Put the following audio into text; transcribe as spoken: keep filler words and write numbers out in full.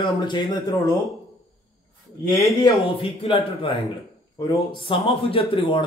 നമ്മൾ ചെയ്യുന്ന ഇത്രേ ഉള്ളൂ. Area of equilateral triangle, ഒരു സമഭുജ ത്രികോണ.